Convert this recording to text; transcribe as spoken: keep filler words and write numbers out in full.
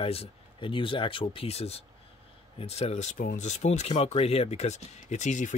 And use actual pieces instead of the spoons. The spoons came out great here because it's easy for